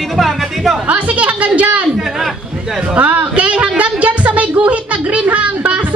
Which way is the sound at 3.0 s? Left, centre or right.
Right.